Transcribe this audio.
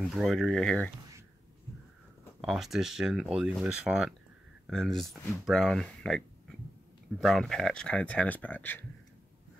Embroidery right here, all stitched in Old English font, and then this brown, like brown patch, kind of tennis patch.